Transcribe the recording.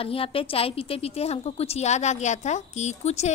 और यहाँ पे चाय पीते पीते हमको कुछ याद आ गया था कि कुछ।